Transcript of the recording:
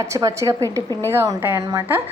పచ్చి పచ్చిగా పిండి పిండిగా ఉంటాయన్నమాట.